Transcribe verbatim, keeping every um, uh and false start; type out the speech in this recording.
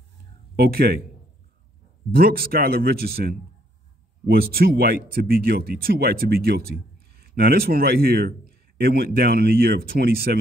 Okay, Brooke Skylar Richardson was too white to be guilty, too white to be guilty. Now this one right here, it went down in the year of twenty seventeen.